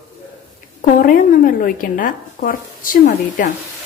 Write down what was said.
കുറേയൊന്നും വെള്ളം ഒഴിക്കണ്ട, കുറച്ച് മതി കേട്ടോ.